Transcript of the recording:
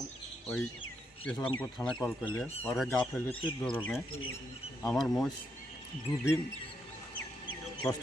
ওই ইসলামপুর থানা কল করলে পরে গাফিলতির ধরনে আমার মোষ দুদিন কষ্ট।